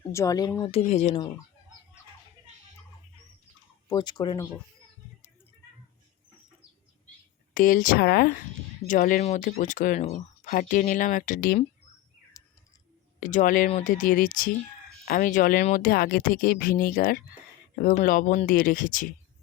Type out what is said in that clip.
জলের মধ্যে ভেজে নেব, পোচ করে নেব। তেল ছাড়া জলের মধ্যে পোচ করে নেব। ফাটিয়ে নিলাম একটা ডিম, জলের মধ্যে দিয়ে দিচ্ছি। আমি জলের মধ্যে আগে থেকেই ভিনিগার এবং লবণ দিয়ে রেখেছি।